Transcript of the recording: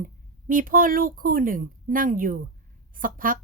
มีพ่อลูกคู่หนึ่งนั่งอยู่ สักพัก